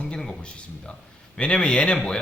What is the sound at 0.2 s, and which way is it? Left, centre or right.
Speech, centre.